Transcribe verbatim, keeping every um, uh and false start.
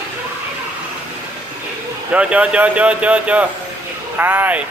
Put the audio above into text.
Chưa chưa chưa chưa chưa chưa. Hai.